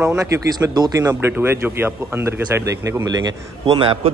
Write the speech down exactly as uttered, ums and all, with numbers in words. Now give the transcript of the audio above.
रहा हूँ ना, क्योंकि इसमें दो तीन अपडेट हुए जो कि आपको अंदर के साइड देखने को मिलेंगे, वो मैं आपको।